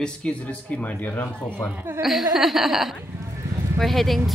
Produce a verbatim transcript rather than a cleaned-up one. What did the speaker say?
Whiskey is risky, my dear. Run for fun. We're heading.